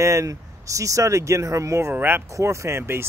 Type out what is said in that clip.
And she started getting her more of a rap core fan base.